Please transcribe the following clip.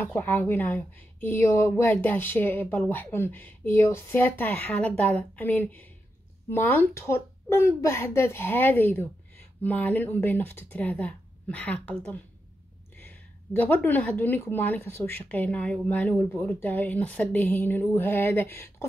Ku caawinayo iyo waa daashee, bal wax cun iyo see tahay xaaladaada. I mean, maantoo dhanba haddaad haadaydo, maalin unbay naftu tiraahdaa, "Maxaa qaldan?" Gabadhuna hadduu ninku maalin kasta u shaqeynayo, maalin walba ordaayo, nasa dhehaynin, uu haada.